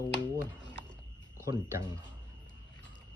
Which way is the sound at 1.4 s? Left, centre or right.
Centre.